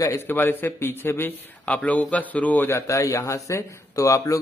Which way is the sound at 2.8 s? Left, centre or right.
Left.